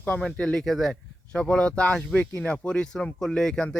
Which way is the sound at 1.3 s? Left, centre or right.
Centre.